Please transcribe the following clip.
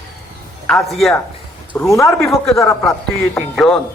আজিয়া রুনার বিপক্ষে যারা প্রার্থী অইয়ে তিনজন,